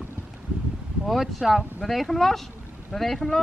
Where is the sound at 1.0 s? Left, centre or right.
Centre.